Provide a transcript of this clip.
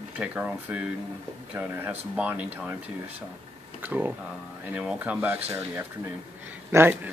Take our own food and kind of have some bonding time too. So cool. And then we'll come back Saturday afternoon. Now,